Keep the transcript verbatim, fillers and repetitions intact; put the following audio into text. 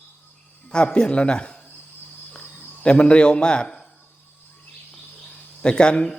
ภาพเปลี่ยนแล้วนะ แต่มันเร็วมาก แต่การ